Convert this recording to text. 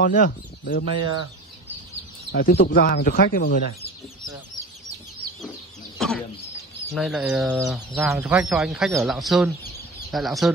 Nhá. Đây hôm nay lại tiếp tục giao hàng cho khách thì mọi người này. Hôm nay lại giao hàng cho khách, cho anh khách ở Lạng Sơn. Tại Lạng Sơn.